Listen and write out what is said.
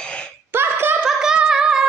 Пока-пока!